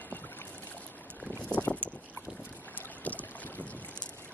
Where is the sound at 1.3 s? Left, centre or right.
Left.